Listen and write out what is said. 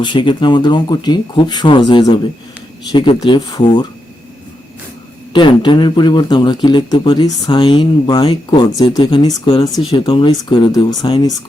সেক্ষেত্রে আমাদের অঙ্কটি খুব সহজ হয়ে যাবে। সেক্ষেত্রে ফোর টেন, টেনের পরিবর্তে আমরা কি লিখতে পারি? Sign by cos. যেহেতু এখানে স্কোয়ার আছে, সেহেতু আমরা স্কোয়ারে দেবো, সাইন।